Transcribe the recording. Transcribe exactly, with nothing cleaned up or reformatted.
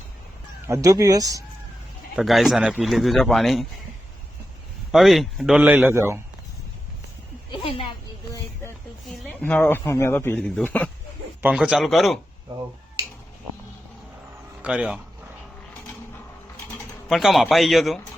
હજુ પીવેસ? તો ગાઈસ, આને પી લીધું છે પાણી. હવે ડોલ લઈ લે જાઓ. ના પીધું હોય તો તું પી લે. હા, મેં તો પી લીધું. પંખો ચાલુ કરું? કર્યો, પણ કામ અપાઈ ગયો તું.